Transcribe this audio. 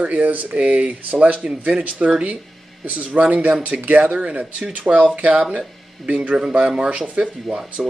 Is a Celestion Vintage 30. This is running them together in a 212 cabinet being driven by a Marshall 50 watt. So